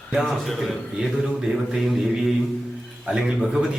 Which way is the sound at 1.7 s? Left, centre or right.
Centre.